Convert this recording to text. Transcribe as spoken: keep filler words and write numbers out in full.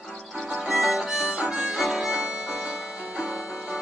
(no speech)